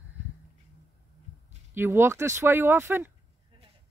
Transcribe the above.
You walk this way often?